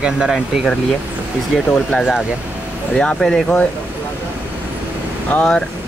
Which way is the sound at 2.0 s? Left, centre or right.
Centre.